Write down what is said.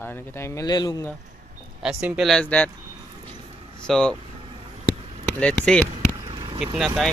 आने के टाइम में ले लूँगा। As simple as that. So let's see कितना टाइम।